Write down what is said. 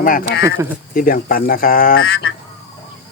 มากๆครับ ที่แบ่งปันนะครับ